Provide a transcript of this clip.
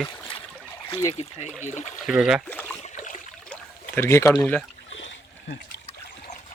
ही एक इथं आहे, गेली. हे बघा, तर घे काढून दिला.